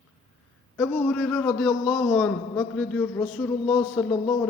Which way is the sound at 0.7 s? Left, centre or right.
Centre.